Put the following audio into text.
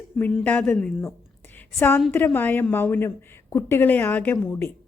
മിണ്ടാതെ നിന്നു. സാന്ദ്രമായ മൗനം കുട്ടികളെ ആകെ മൂടി.